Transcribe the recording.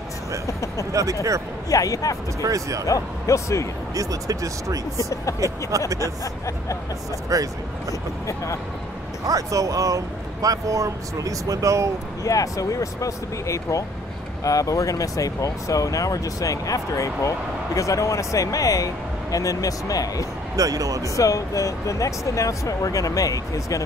Yeah. You gotta be careful. Yeah, you have to be. It's crazy out here. He'll sue you. These litigious streets. I mean, it's crazy. Yeah. All right, so platforms, release window. Yeah, so we were supposed to be April, but we're going to miss April. So now we're just saying after April, because I don't want to say May and then miss May. No, you don't want to do that. So the next announcement we're going to make is going to